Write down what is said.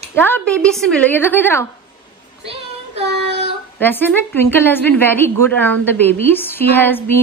यार बेबी से मिलो, ये देखो इधर आओ। वैसे ना Twinkle has been very good around the babies. She has been.